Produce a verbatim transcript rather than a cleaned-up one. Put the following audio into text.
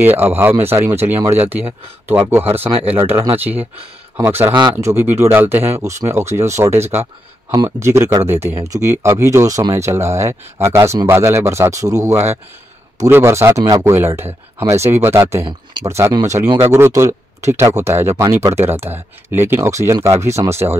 के अभाव में सारी मछलियाँ मर जाती है। तो आपको हर समय अलर्ट रहना चाहिए। हम अक्सर हाँ जो भी वीडियो डालते हैं उसमें ऑक्सीजन शॉर्टेज का हम जिक्र कर देते हैं, क्योंकि अभी जो समय चल रहा है, आकाश में बादल है, बरसात शुरू हुआ है, पूरे बरसात में आपको अलर्ट है। हम ऐसे भी बताते हैं, बरसात में मछलियों का ग्रोथ तो ठीक ठाक होता है जब पानी पड़ते रहता है, लेकिन ऑक्सीजन का भी समस्या हो।